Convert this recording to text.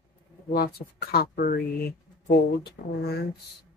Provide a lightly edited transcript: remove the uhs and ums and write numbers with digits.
Lots of coppery gold tones.